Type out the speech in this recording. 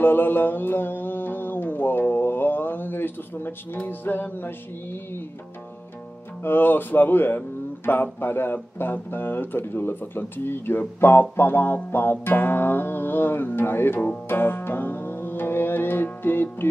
La la la la, oh, když tu sluneční zem naší oslavujem, pa, pa, da, pa, pa, tady dole v Atlantidě, pa, pa, pa, pa, pa, na jeho pa, pa,